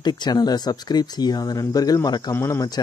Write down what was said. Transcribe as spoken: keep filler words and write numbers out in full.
Tech சேனலை subscribe செய்யாத நண்பர்கள் மறக்காமல் நம்ம சேனல்.